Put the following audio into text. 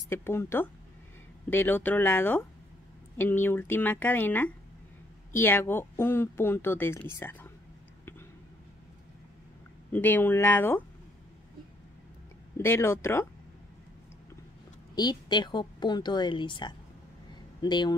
Este punto del otro lado en mi última cadena y hago un punto deslizado de un lado, del otro, y tejo punto deslizado de un